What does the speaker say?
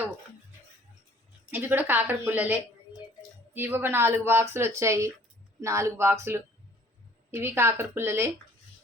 ఇవి కూడా కాకర పుల్లలే. ఇవి ఒక 4 బాక్సులు వచ్చాయి, 4 బాక్సులు. ఇవి కాకర పుల్లలే.